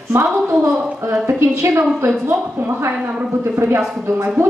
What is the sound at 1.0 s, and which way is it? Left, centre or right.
Speech, right.